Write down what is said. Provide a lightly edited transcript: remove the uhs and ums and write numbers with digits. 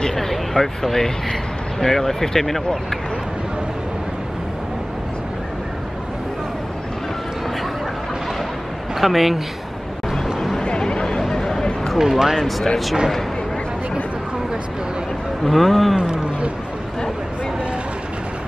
Yeah, hopefully. We got like a 15-minute walk. Coming. Cool lion statue. I think it's the Congress building. Oh.